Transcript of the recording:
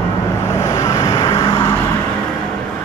(no speech)